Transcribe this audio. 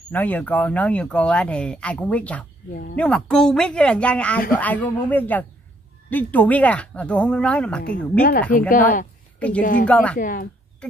Nói như cô á thì ai cũng biết sao. Dạ. Nếu mà cô biết cái là gian ai cũng biết sao. Chứ tôi biết à, mà tôi không dám nói, mà cái người biết là không dám nói. Cái chuyện thiên cơ mà. Cái.